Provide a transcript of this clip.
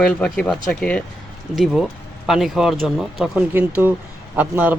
কোয়েল পাখি বাচ্চাকে দিব পানি খাওয়ার জন্য, তখন কিন্তু আপনার।